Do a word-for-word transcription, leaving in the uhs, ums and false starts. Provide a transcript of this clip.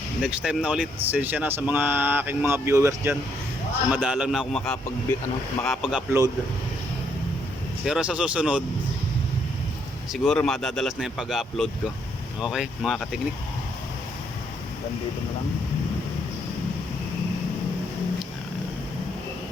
Next time na ulit, sensya na sa mga aking mga viewers dyan. Madalang na ako makapag, ano, makapag-upload. Pero sa susunod, siguro madadalas na yung pag-upload ko. Okay, mga kateknik. Dito na lang.